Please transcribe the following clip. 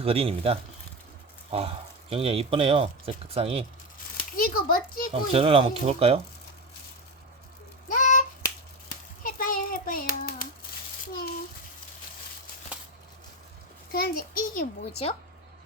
그린입니다. 아, 굉장히 이쁘네요. 색상이. 이거 멋지고. 한번 전을 한번 켜볼까요? 네. 해봐요, 해봐요. 네. 그런데 이게 뭐죠?